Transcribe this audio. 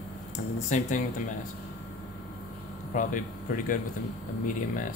And then the same thing with the mask. Probably pretty good with a medium mask.